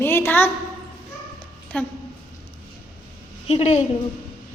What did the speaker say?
ए थांब थांब, इकडे इकडे बघ.